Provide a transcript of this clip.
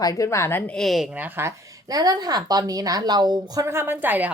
ขึ้นมานั่นเองนะคะและถ้าถามตอนนี้นะ เราค่อนข้างมั่นใจเลยค่ะ